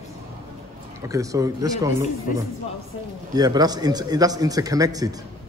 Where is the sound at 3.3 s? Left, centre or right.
Centre.